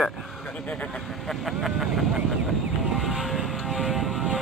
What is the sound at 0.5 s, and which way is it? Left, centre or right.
Vehicle, left.